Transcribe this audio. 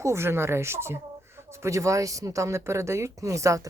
Вже нарешті. Сподіваюсь, ну там не передають ні завтра.